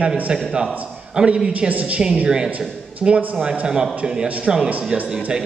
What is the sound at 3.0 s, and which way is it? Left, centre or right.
Speech, right.